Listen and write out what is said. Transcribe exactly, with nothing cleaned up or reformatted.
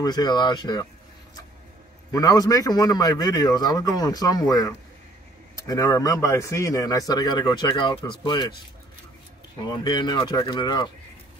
Was here last year. When I was making one of my videos, I was going somewhere, and I remember I seen it, and I said I gotta go check out this place. Well, I'm here now checking it out.